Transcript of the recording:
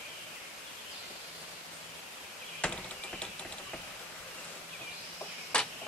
(no speech)